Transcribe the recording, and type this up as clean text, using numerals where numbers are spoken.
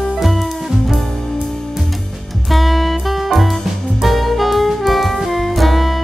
(no speech)